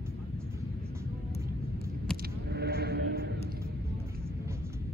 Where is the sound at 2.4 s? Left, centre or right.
Right.